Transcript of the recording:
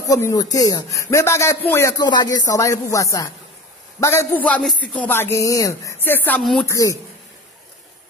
Kominote an. Men bagay ponyèt lan ou pa gen sa, ou pa gen pouvwa sa. Bagay pouvwa mistik lan ou pa genyen l. Se sa m moutre.